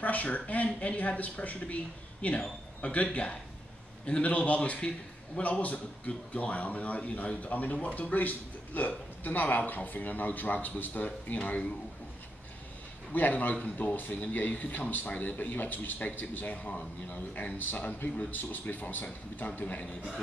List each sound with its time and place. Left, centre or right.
0.0 s a man's voice: left
13.1 s a man's voice: left